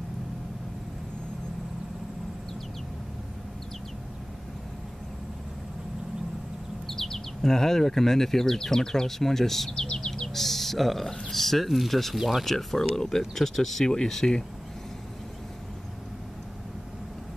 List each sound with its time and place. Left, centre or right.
6.9 s speech: centre
10.0 s bird: centre
10.3 s speech: centre
12.4 s speech: centre